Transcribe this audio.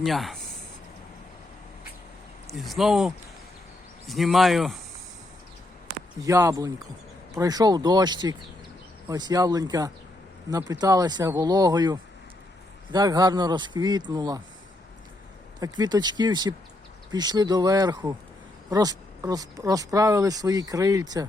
Дня. І знову знімаю яблуньку. Пройшов дощик, ось яблунька напиталася вологою, і так гарно розквітнула. Та квіточки всі пішли доверху, розправили свої крильця.